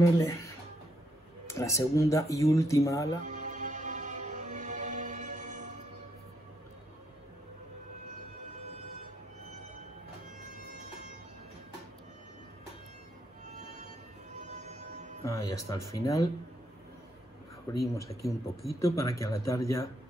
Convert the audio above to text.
Ponerle la segunda y última ala. Ahí hasta el final. Abrimos aquí un poquito para que al atar ya.